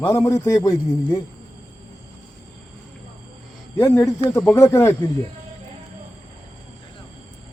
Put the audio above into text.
ಮಾನ ಮರಿ ತೆಗಿಯಕ್ಕೆ ಬಂದಿದ್ದೀನಿ ಇಲ್ಲಿ. ಏನು ನಡೀತೆ ಅಂತ ಬಗಳಕ್ಕೇನಾಯ್ತು ನಿನಗೆ?